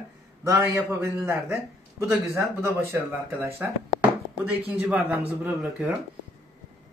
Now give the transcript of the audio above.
Daha iyi yapabilirlerdi. Bu da güzel. Bu da başarılı arkadaşlar. Bu da ikinci bardağımızı buraya bırakıyorum.